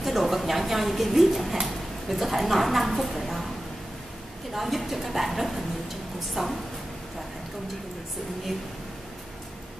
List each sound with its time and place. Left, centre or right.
0.0 s a woman's voice: centre
4.5 s a woman's voice: centre